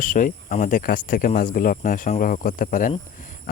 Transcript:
অবশ্যই আমাদের কাছ থেকে মাছগুলো আপনারা সংগ্রহ করতে পারেন।